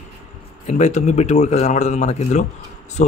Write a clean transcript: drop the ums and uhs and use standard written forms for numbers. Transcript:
89 bit కూడా ఇక్కడ కనబడుతుంది మనకి ఇందులో. సో.